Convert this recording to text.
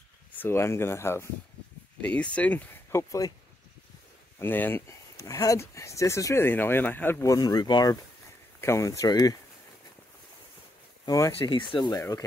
So I'm gonna have these soon, hopefully. And then I had, this is really annoying, I had one rhubarb coming through. Oh, actually he's still there. Okay.